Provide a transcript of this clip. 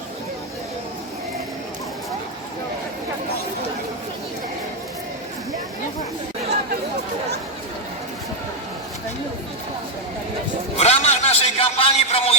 W ramach naszej kampanii promujemy.